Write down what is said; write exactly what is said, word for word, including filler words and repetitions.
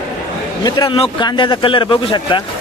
मित्रांनो, कांद्याचा कलर बघू शकता.